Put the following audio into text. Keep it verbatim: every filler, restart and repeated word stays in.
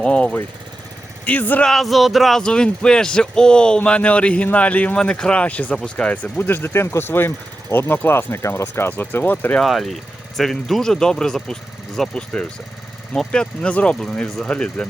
Новий. І зразу одразу він пише: "О, у мене оригіналі, і в мене краще запускається". Будеш, дитинко, своїм однокласникам розказувати. От реалії. Це він дуже добре запус- запустився. Мопед не зроблений взагалі для.